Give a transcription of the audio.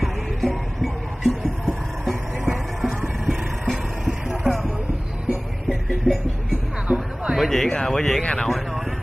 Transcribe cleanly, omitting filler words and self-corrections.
Bữa diễn Hà Nội.